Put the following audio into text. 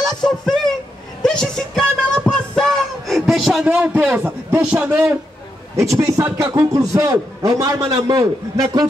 Ela sofrer, deixa esse karma ela passar. Deixa não, deusa, deixa não. A gente bem sabe que a conclusão é uma arma na mão. Na